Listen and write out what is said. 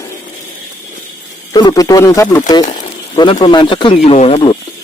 ก็หลุดไปตัวหนึ่งครับ หลุดไปตัวนั้นประมาณสักครึ่งกิโลครับหลุด